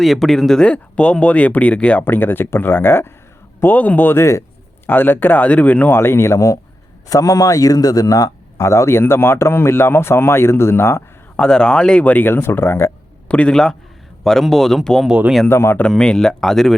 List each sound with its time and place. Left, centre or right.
0.0 s speech: centre
0.7 s speech: centre
2.0 s speech: left
4.9 s speech: left
5.9 s speech: left
7.1 s speech: left
8.6 s speech: left
11.3 s speech: centre
12.2 s speech: left
13.2 s a man's voice: left
14.3 s speech: centre
15.4 s speech: left
15.9 s speech: centre